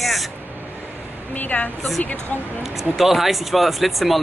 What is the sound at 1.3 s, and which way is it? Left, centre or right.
Speech, left.